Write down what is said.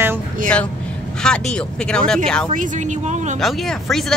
Yeah. So hot deal. Pick it on up, y'all. Freezer and you want them. Oh yeah, freeze it